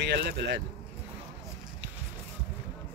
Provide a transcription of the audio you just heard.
Ko'rganlar biladi.